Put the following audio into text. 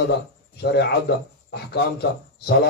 Shareecadda, axkaamta.